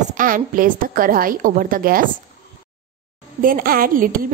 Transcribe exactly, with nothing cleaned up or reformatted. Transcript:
And place the kadhai over the gas. Then add little bit.